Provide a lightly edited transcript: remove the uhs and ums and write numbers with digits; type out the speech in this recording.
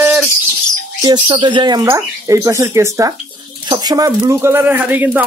কেসটাতে যাই আমরা, এই পাশের কেসটা সবসময় ব্লু কালারের হাঁড়ি কিন্তু।